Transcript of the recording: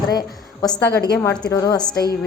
ಅಂದರೆ ಹೊಸ್ದಾಗಿ ಅಡುಗೆ ಮಾಡ್ತಿರೋರು ಅಷ್ಟೇ ಈ.